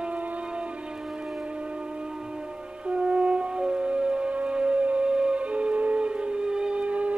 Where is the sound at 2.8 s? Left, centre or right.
Right.